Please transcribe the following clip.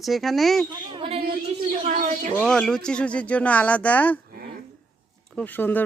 এখানে ও লুচি সুজির জন্য আলাদা, খুব সুন্দর।